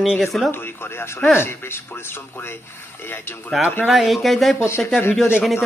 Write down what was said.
নিয়ে গেছিল। তৈরি করে। আসলে হ্যাঁ, সে বেশ পরিশ্রম করে এই আইটেমগুলো। তা আপনারা এই কায়দায় প্রত্যেকটা ভিডিও দেখে নিতে।